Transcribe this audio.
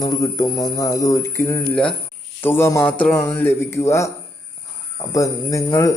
കിട്ടുമെന്ന്. അത് ഒരിക്കലും ഇല്ല. തുക മാത്രമാണ് ലഭിക്കുക. അപ്പം നിങ്ങൾ.